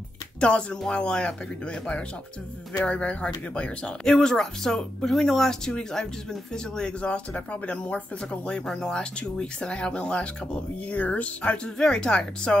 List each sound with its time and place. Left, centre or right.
0.4 s speech: left